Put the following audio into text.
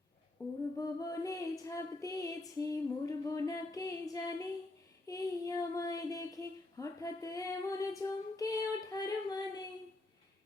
উড়ব বলে ঝাঁপ দিয়েছি, মরব না কে জানে, এই আমায় দেখে হঠাৎ এমন চমকে ওঠার মানে।